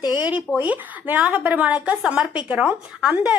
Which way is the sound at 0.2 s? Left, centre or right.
Centre.